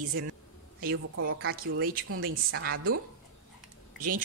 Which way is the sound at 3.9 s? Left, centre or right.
Right.